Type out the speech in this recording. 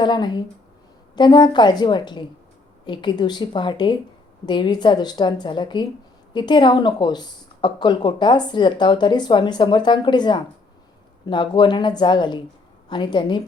झाला नाही. त्यांना काळजी वाटली. एके दिवशी पहाटे देवीचा दृष्टांत झाला की इथे राहू नकोस, अक्कलकोटात श्री दत्तावतारी स्वामी समर्थांकडे जा. नागू अण्णांना जाग आली आणि त्यांनी.